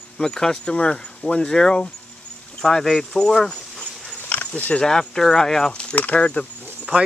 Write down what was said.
I'm a customer 10584. This is after I repaired the pipe.